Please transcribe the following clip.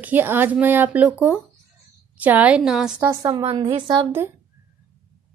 देखिए, आज मैं आप लोग को चाय नाश्ता संबंधी शब्द।